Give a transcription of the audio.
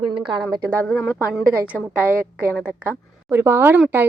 വീണ്ടും കാണാൻ പറ്റും. അത് നമ്മൾ പണ്ട് കഴിച്ച മുട്ടായിയൊക്കെയാണ് ഇതൊക്കെ. ഒരുപാട് മിഠായി.